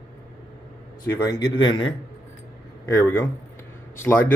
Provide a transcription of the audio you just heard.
See if I can get it in there. There we go. Slide